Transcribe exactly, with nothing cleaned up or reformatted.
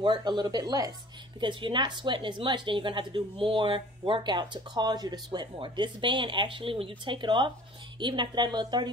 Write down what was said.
Work a little bit less, because if you're not sweating as much, then you're gonna have to do more workout to cause you to sweat more. This band actually, when you take it off, even after that little thirty